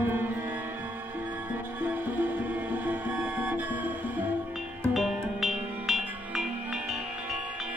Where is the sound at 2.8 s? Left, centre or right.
Right.